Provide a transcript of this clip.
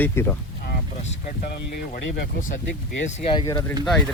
ಹೊಡಿತೀರೋ? Brush ಕಟ್ಟರಲ್ಲಿ ಹೊಡಿಬೇಕು. ಸದ್ಯಕ್ಕೆ ಬೇಸಿಗೆ ಆಗಿರೋದ್ರಿಂದ.